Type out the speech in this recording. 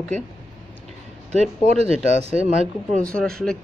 ওকে, তো এরপরে যেটা আছে, মাইক্রোপ্রসেসর আসলে।